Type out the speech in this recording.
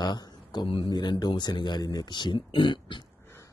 Comme yeneen doomu Sénégal yi nekk Chine.